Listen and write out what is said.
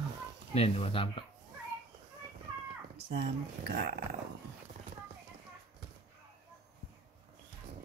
เน้นว่า 39 39